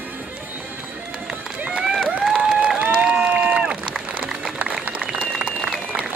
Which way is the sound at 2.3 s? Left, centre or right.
Right.